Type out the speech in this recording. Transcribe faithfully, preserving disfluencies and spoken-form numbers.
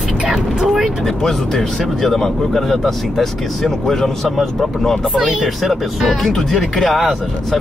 Fica doido. Depois do terceiro dia da maconha, o cara já tá assim, tá esquecendo coisa, já não sabe mais o próprio nome, tá falando em terceira pessoa. Quinto dia ele cria asa já, sai.